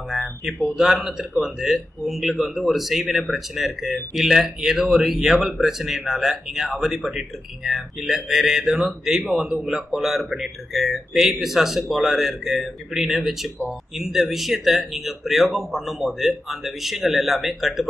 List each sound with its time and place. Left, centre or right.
0.1 s speech: centre